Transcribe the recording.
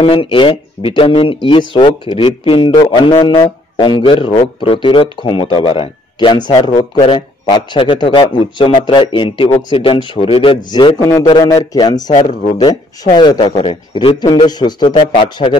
Vitamin A, vitamin E চোখ, হৃৎপিণ্ড, অন্যান্য অঙ্গের রোগ প্রতিরোধ ক্ষমতা বাড়ায়, ক্যান্সার রোধ করে। পাট শাকে থাকা উচ্চমাত্রায় অ্যান্টিঅক্সিডেন্ট শরীরে যে কোনো ধরনের ক্যান্সার রোধে সহায়তা করে। হৃৎপিণ্ডের সুস্থতা। পাট শাকে।